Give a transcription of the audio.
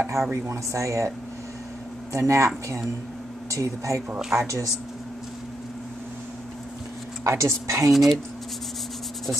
However you want to say it, the napkin to the paper. I just painted the